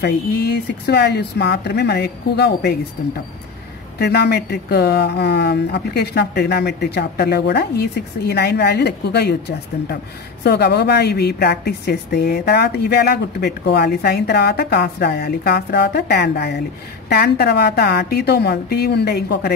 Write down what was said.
5. ఈ 6 వాల్యూస్ మాత్రమే మనం ఎక్కువగా ఉపయోగిస్తుంటాం. Trigonometric application of trigonometry చాప్టర్లో కూడా ఈ 6, ఈ 9 వాల్యూస్ ఎక్కువగా యూజ్ చేస్తుంటాం. సో గబగబా ఇవి ప్రాక్టీస్ చేస్తే తర్వాత ఇవి ఎలా గుర్తుపెట్టుకోవాలి? సైన్ తర్వాత కాస్ రాయాలి, కాస్ తర్వాత ట్యాన్ రాయాలి, ట్యాన్ తర్వాత టీతో టీ ఉండే ఇంకొక.